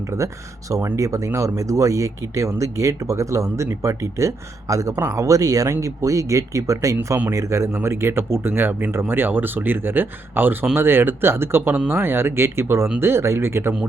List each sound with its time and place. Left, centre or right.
0.9 s speech: right